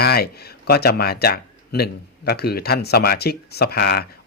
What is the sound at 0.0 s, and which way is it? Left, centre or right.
Speech, left.